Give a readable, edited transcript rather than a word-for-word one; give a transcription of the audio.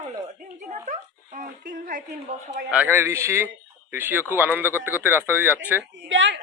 আর এখানে ঋষিও খুব আনন্দ করতে করতে রাস্তা দিয়ে যাচ্ছে।